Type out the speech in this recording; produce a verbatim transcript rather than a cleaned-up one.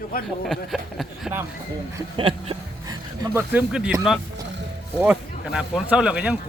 น้ำโขง มันบ่ซึมขึ้นดินเนาะ โอ้ย ขนาดฝนเศร้าแล้วก็ยัง